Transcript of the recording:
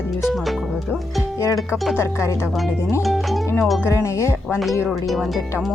Use ಮಾಡ್ಕೊಳ್ಳೋದು. 2 ಕಪ್ಪು ತರಕಾರಿ ತೊಗೊಂಡಿದ್ದೀನಿ. ಇನ್ನು ಒಗ್ಗರಣೆಗೆ ಒಂದು ಈರುಳ್ಳಿ, ಒಂದು.